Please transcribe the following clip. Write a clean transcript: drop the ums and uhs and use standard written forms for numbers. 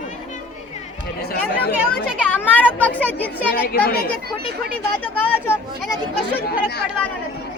એમનું કહેવું છે કે અમારો પક્ષ જ જીતશે અને તમે જે ખોટી ખોટી વાતો કરો છો એનાથી કશું જ ફરક પડવાનો નથી.